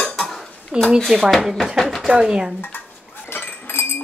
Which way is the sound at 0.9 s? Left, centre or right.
Centre.